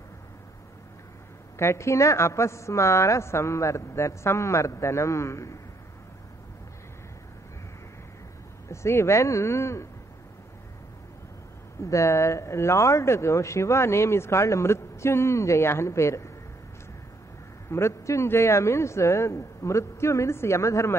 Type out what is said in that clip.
Kathina Apasmara Sammardanam. See, when the Lord Shiva name is called Mrityunjaya అని పేరు. Mrityunjaya means, Mrityu means Yamadharma.